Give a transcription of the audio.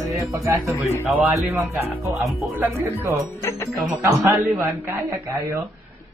Pag-asa mo, makawali man ka. Ako, ampo lang yun ko. Ikaw makawali man, kaya kayo.